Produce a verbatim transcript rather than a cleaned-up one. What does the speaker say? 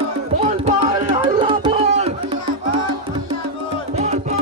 बोल बोल हल्ला बोल।